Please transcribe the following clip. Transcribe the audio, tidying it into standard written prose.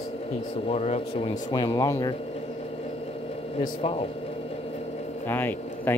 Heats the water up so we can swim longer this fall. All right, thanks.